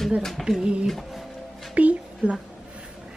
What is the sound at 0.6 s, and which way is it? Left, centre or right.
A woman's voice, right.